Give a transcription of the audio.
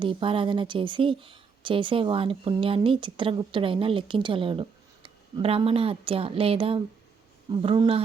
దీపారాధన చేసే వాని పుణ్యాన్ని చిత్రగుప్తుడైనా లెక్కించలేడు. బ్రాహ్మణ హత్య లేదా భ్రూణ.